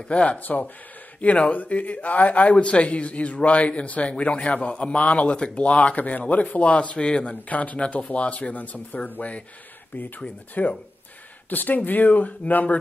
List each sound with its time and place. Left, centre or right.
0.1 s speech: left
0.4 s a man's voice: left
7.4 s a man's voice: left
10.6 s a man's voice: left
11.5 s speech: left